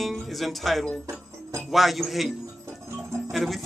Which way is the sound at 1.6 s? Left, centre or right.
Centre.